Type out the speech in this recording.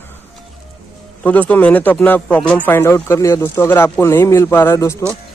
तो दोस्तों मैंने तो अपना problem find out कर लिया दोस्तों। अगर आपको नहीं मिल पा रहा है दोस्तों।